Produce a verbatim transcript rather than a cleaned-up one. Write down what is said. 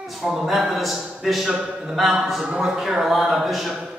It's from a Methodist bishop in the mountains of North Carolina, Bishop